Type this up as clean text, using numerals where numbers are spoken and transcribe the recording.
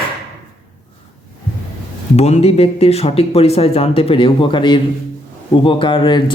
বন্দী ব্যক্তির সঠিক পরিচয় জানতে পেরে উপকারের।